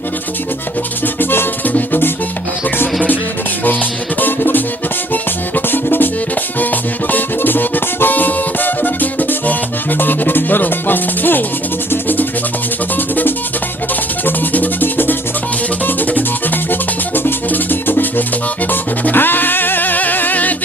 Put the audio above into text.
Pero Manfú.